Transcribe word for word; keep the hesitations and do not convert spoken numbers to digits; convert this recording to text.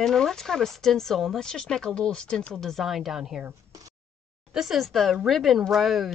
And then let's grab a stencil and let's just make a little stencil design down here. This is the Ribbon Rose.